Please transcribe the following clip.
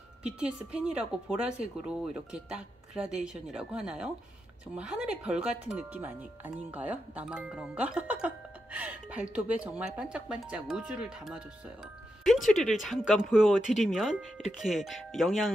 BTS 팬이라고 보라색으로 이렇게 딱 그라데이션이라고 하나요? 정말 하늘의 별 같은 느낌 아닌가요? 나만 그런가? 발톱에 정말 반짝반짝 우주를 담아줬어요. 팬츄리를 잠깐 보여드리면 이렇게 영양.